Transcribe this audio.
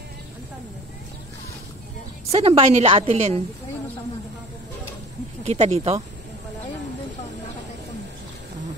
Saan ang bahay nila, Ate Lynn? Kita dito? Ayun, doon pa. Nakatay ko.